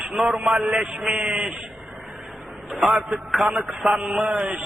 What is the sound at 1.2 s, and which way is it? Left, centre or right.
Speech, right.